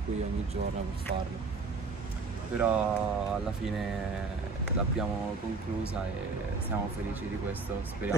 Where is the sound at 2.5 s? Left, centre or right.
Centre.